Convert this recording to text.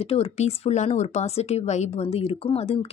ஒரு பீஸ்ஃபுல்லான ஒரு positive vibe வந்து இருக்கும். அதுவும்.